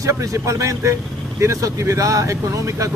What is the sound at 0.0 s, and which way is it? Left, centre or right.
Speech, right.